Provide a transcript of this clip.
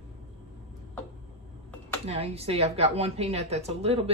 Now you see I've got one peanut that's a little bit